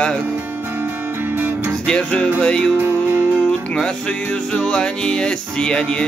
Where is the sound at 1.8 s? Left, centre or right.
Centre.